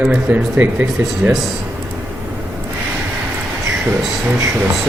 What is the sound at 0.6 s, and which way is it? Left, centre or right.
Speech, right.